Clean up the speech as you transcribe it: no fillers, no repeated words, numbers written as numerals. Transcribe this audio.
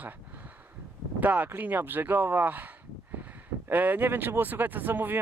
Tak, linia brzegowa. Nie wiem, czy było słychać to, co mówiłem.